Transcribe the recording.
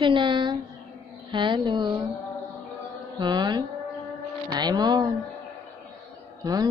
না, হ্যালো মন, আয় মন, মন।